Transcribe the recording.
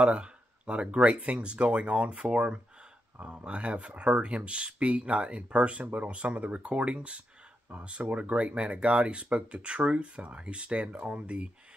A lot of great things going on for him. I have heard him speak, not in person, but on some of the recordings. So what a great man of God. He spoke the truth. He stand on the